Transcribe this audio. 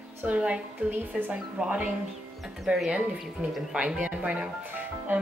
So like the leaf is like rotting at the very end, if you can even find the end by now.